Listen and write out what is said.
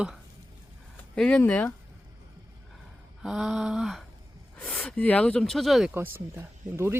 열렸네요. 아, 이제 약을 좀 쳐줘야 될 것 같습니다. 놀이.